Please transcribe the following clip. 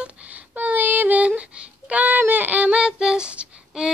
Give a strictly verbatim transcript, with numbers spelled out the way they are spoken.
Believe in garnet amethyst.